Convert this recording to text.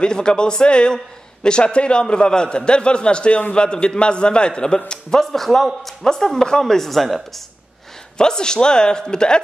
עבודה פון קבלת עול, שהתורה אמרה ועבדתם. דער ווארט פון שהתורה אמרה ועבדתם גייט מסביר זיין ווייטער, אבער וואס בכלל, וואס דארף מען בכלל מוסיף זיין עפעס? וואס איז שלעכט מיט די?